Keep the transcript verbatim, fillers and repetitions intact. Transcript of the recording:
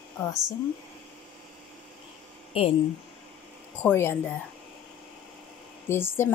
Awesome. In coriander. This is the